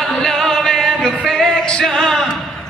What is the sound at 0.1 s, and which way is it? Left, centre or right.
Music, centre.